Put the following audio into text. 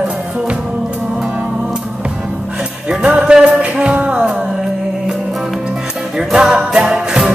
Fool. You're not that kind. You're not that cruel.